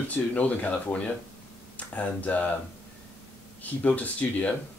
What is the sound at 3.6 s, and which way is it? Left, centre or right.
Speech, left.